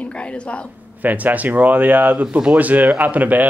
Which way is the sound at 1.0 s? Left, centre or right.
Right.